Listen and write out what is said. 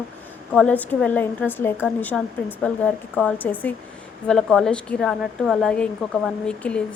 కాలేజ్కి వెళ్ళే ఇంట్రెస్ట్ లేక నిశాంత్ ప్రిన్సిపల్ గారికి కాల్ చేసి ఇవాళ కాలేజ్కి రానట్టు, అలాగే ఇంకొక 1 వీక్కి లీవ్.